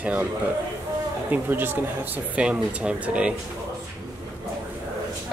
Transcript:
Town, but I think we're just gonna have some family time today.